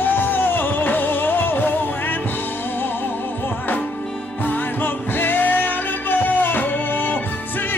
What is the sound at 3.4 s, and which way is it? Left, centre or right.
Music, left.